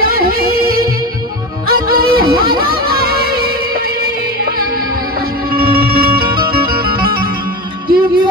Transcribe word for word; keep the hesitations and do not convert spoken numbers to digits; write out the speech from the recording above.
रही। अनैहरवा। कि।